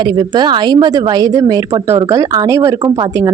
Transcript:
அறிவிப்பு, 50 வயது மேற்பட்டோர்கள் அனைவருக்கும் பார்த்தீங்கன்னா.